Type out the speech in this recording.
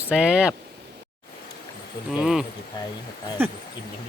แซ่บ สนใจ ก็สิไทย ไทยกินอย่างเ